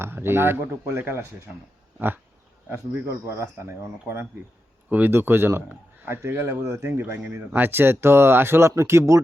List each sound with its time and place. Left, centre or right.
0.0 s speech: right
3.1 s speech: right
4.9 s speech: right